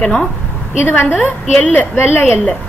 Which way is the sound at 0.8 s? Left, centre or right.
Left.